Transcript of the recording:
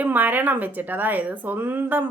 മരണം വെച്ചിട്ട്, അതായത് സ്വന്തം